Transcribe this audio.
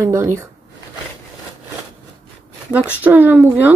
Do nich. Tak szczerze mówiąc,